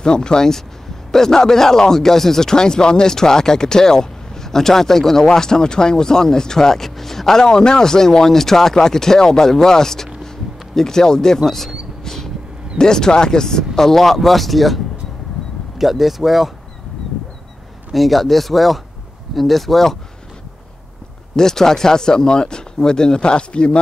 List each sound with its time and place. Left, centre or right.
0.0 s speech: centre
12.0 s vehicle: centre
12.7 s speech: centre
15.8 s speech: centre
17.9 s speech: centre
21.4 s speech: centre